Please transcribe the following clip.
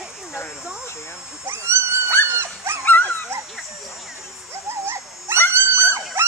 Chin.